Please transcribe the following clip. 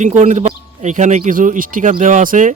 করে নিতে পারেন। এখানে কিছু স্টিকার দেওয়া আছে।